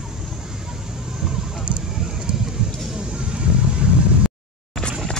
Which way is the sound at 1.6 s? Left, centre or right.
Right.